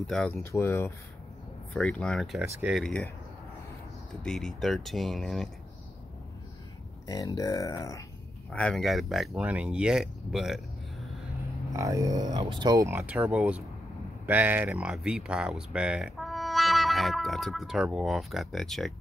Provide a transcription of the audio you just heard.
2012 Freightliner Cascadia, the DD13 in it, and I haven't got it back running yet, but I was told my turbo was bad and my V-pod was bad. And I took the turbo off, got that checked.